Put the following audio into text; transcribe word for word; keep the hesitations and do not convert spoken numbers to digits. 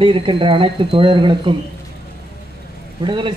இருக்கின்ற அனைத்து தோழர்களுக்கும் விடுதலை.